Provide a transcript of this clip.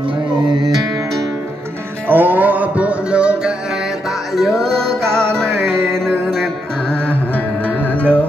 Ơ, ƀu lu kơ ta yơh kơ anai nơ net ah, lu